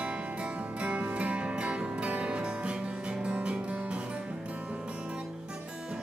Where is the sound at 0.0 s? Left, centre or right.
Right.